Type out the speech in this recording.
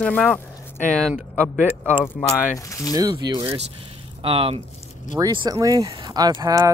Amount and a bit of my new viewers. Recently, I've had